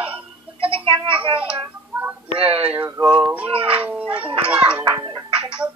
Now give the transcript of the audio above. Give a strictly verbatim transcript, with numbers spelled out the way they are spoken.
Look at the camera, Grandma. There you go.